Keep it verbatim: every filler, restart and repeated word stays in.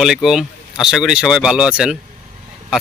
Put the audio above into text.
আলাইকুম, আশা করি সবাই ভালো আছেন।